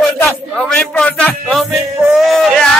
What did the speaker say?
No me importa, no me importa.